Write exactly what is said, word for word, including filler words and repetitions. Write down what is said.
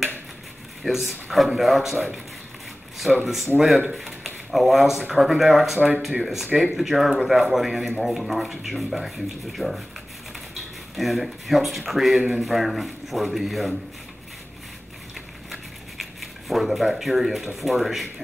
Is carbon dioxide. So this lid allows the carbon dioxide to escape the jar without letting any mold and oxygen back into the jar. And it helps to create an environment for the, um, for the bacteria to flourish.